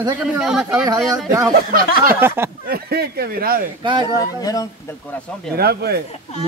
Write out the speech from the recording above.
Pensé que me iba a dar una cabeza de ajo porque me mataba. Que mira, ve. Vinieron del corazón, viejo. Mira, pues.